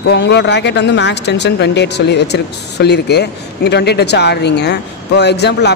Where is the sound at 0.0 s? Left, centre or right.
Left.